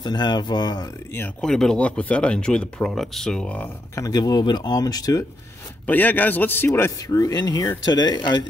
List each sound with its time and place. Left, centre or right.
0.0 s speech: centre